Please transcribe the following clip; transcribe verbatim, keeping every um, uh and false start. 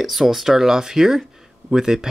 So I'll start it off here with a